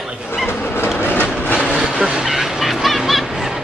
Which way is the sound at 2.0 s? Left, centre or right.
Right.